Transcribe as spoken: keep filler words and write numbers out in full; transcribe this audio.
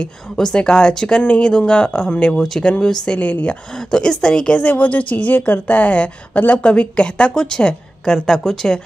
उसने कहा चिकन नहीं दूंगा, हमने वो चिकन भी उससे ले लिया। तो इस तरीके से वो जो चीज़ें करता है, मतलब कभी कहता कुछ है, करता कुछ है।